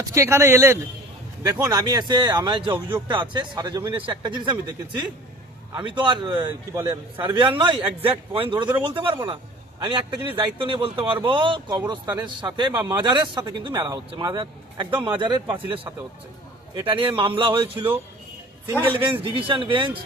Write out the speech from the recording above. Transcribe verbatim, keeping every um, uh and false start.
আজকে এখানে এলেন? দেখুন, আমি এসে আমার যে অভিযোগটা আছে, সারে জমিন এসে একটা জিনিস আমি দেখেছি। আমি তো আর আহ, কি বলে সার্ভেয়ার নয়, এক্স্যাক্ট পয়েন্ট ধরে ধরে বলতে পারবো না। আমি একটা জিনিস দায়িত্ব নিয়ে বলতে পারবো, কবরস্থানের সাথে বা মাজারের সাথে কিন্তু মেলা হচ্ছে, মাজার একদম মাজারের পাঁচিলের সাথে হচ্ছে। এটা নিয়ে মামলা হয়েছিল, single bench, division bench.